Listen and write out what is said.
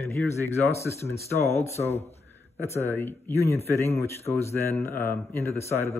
And here's the exhaust system installed. So that's a union fitting, which goes then into the side of the